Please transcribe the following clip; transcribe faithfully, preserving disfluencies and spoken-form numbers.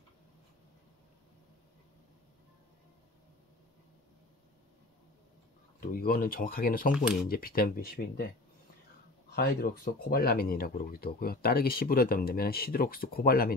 그리고 이거는 정확하게는 성분이 이제 비타민 비십인데 하이드록소 코발라민이라고 그러기도 하고요. 다르게 씹으려 되면 시드록스 코발라민.